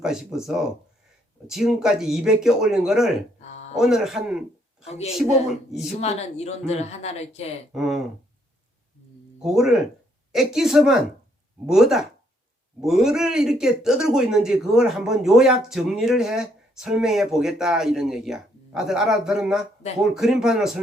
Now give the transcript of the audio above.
싶어서 지금까지 200개 올린 거를 오늘 한 거기에 15분, 있는 20분 수많은 이론들을 하나를 이렇게 그거를 엑기스만 뭐다, 뭐를 이렇게 떠들고 있는지 그걸 한번 요약 정리를 해 설명해 보겠다 이런 얘기야. 아들 알아들었나? 네. 그걸 그림판으로.